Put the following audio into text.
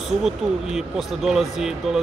Subotu i posle dolazi